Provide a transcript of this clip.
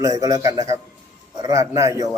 เลยก็แล้วกันนะครับ ราดหน้าเยาว